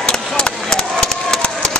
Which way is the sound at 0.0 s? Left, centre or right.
Centre.